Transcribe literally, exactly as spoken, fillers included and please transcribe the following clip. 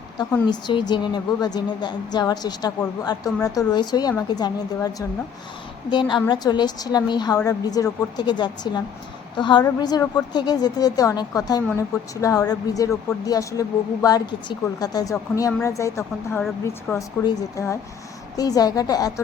তখন নিশ্চয়ই জেনে নেব বা জেনে যাওয়ার চেষ্টা করব। আর তোমরা তো রয়েছোই আমাকে জানিয়ে দেওয়ার জন্য। দেন আমরা চলে এসেছিলাম এই হাওড়া ব্রিজের ওপর থেকে যাচ্ছিলাম। তো হাওড়া ব্রিজের ওপর থেকে যেতে যেতে অনেক কথাই মনে পড়ছিলো। হাওড়া ব্রিজের ওপর দিয়ে আসলে বহুবার গেছি কলকাতায়, যখনই আমরা যাই তখন তো হাওড়া ব্রিজ ক্রস করেই যেতে হয়। তো এই জায়গাটা এত।